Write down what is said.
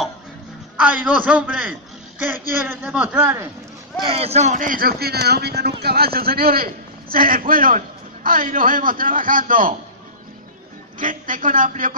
Hay dos hombres que quieren demostrar que son ellos quienes dominan un caballo, señores. Se fueron. Ahí los vemos trabajando. Gente con amplio.